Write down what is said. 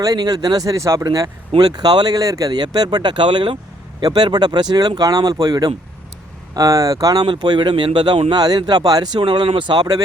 நீங்கள் தினசரி சாப்பிடுங்க. உங்களுக்கு கவலைகளே இருக்காது. எப்பேற்பட்ட கவலைகளும் எப்பேற்பட்ட பிரச்சனைகளும் காணாமல் போய்விடும் என்பதுதான் உண்மை. அதே நேரத்தில் அப்போ அரிசி உணவுகளை நம்ம சாப்பிடவே.